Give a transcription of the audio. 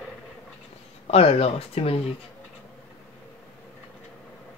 Oh là là, c'était magnifique.